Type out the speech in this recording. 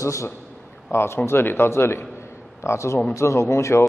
姿势啊，从这里到这里啊，这是我们正手攻球。